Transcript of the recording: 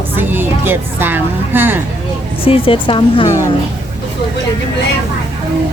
4735 4735